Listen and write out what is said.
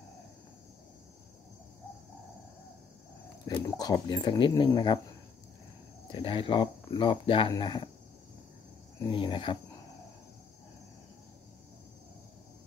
เดี๋ยวดูขอบเหรียญสักนิดนึงนะครับ จะได้รอบด้านนะฮะ นี่นะครับ